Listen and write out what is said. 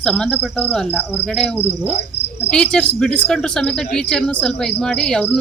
ಸಂಬಂಧಪಟ್ಟವರು ಅಲ್ಲ, ಹೊರಗಡೆ ಹುಡುಗರು. ಟೀಚರ್ಸ್ ಬಿಡಿಸ್ಕೊಂಡ್ರು ಸಮೇತ ಟೀಚರ್ನು ಸ್ವಲ್ಪ ಇದು ಮಾಡಿ ಅವ್ರನ್ನೂ.